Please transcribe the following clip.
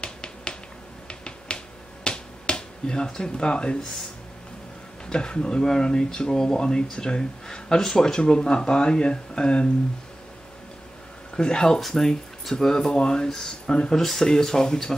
Yeah, I think that is definitely where I need to go, what I need to do. I just wanted to run that by you, because it helps me to verbalise, and if I just sit here talking to